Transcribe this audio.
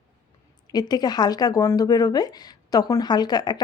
এর থেকে হালকা গন্ধ বেরোবে, তখন হালকা একটা।